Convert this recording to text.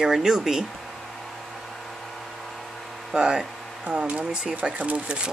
You're a newbie. But let me see if I can move this